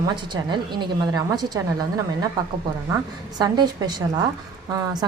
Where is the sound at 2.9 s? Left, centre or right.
Centre.